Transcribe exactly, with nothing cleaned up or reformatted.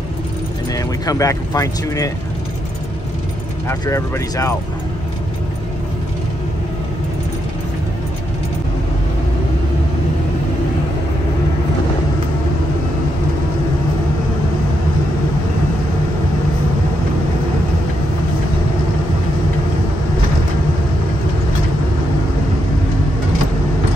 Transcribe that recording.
And then we come back and fine tune it after everybody's out.